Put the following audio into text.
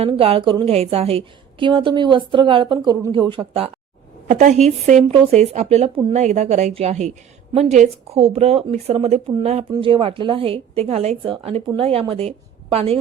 गाळ करून घ्यायचा आहे किंवा तुम्ही वस्त्र गाळ पण करून घेऊ शकता. आता ही सेम प्रोसेस आपल्याला पुन्हा एकदा करायची आहे. म्हणजेच खोबरं मिक्सरमध्ये पुन्हा आपण जे वाटलेलं आहे ते घालायचं आणि पुन्हा यामध्ये पाणी.